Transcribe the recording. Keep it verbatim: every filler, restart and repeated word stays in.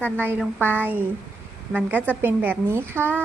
ซันไลลงไป มันก็จะเป็นแบบนี้ค่ะ